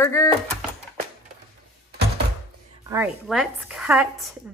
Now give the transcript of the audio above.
Burger. All right, let's cut